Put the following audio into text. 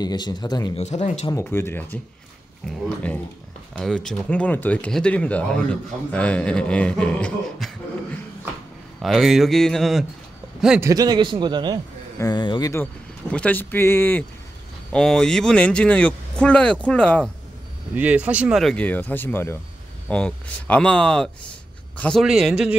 계신 사장님, 요 사장님 차 한번 보여드려야지. 예. 아유, 지금 홍보는 또 이렇게 해드립니다. 아유, 감사합니다. 예. 아, 여기는 사장님 대전에 계신 거잖아요. 예, 여기도 보시다시피 이분 엔진은 이거 콜라예요, 콜라. 이게 40마력이에요, 40마력. 아마 가솔린 엔진.